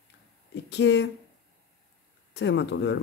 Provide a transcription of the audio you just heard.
2, tığıma doluyorum.